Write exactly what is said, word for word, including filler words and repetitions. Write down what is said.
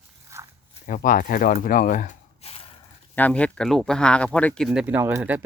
แถวป่าแถวดอนพี่น้องเอ้ย ยามเฮ็ดกับลูกไปหาก็พอได้กินได้พี่น้องเอ้ยได้.